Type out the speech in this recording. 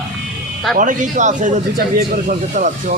অনেকেই তো আছে যে দুইটা বিয়ে করে সংসার চালাচ্ছে।